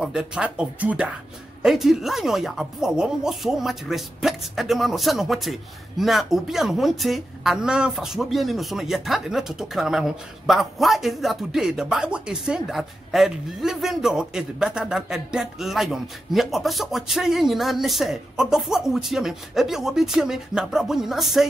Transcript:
Of the tribe of Judah. Enti lion yɛ aboa wɔn wɔ so much respect ɛde ma no sɛ ne ho te, na obi a ne ho nte anaa mfasoɔ bi ani no so no, yɛtaa de ne toto kraman ho. But why is it that today the Bible is saying that a living dog is better than a dead lion? Nea ɔpɛ sɛ ɔkyerɛ yɛn nyinaa ne sɛ, ɔdɔfoɔ a wotie me, ebi a wɔbi tie me na abrabɔ nyinaa sɛe.